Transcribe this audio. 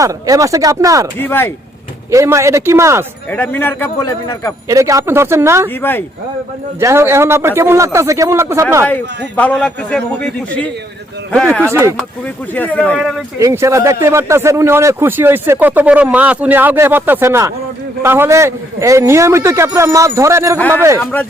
এই মাছটা কি আপনার? জি ভাই। এই এটা কি মাছ? এটা মিনার কাপ বলে, মিনার কাপ। এটা কি আপনি ধরছেন না? জি ভাই। যাই হোক, এখন আপনার কেমন লাগতেছে? কেমন লাগতেছে আপনার? ভাই খুব ভালো লাগতেছে, খুবই খুশি। খুবই খুশি? খুবই খুশি আছি ভাই। ইনশাআল্লাহ দেখতে পারতেছেন উনি অনেক খুশি হয়েছে, কত বড় মাছ উনি আলগায় পারতেছে না। তাহলে এই নিয়মিত কি আপনারা মাছ ধরেন এরকম ভাবে? আমরা।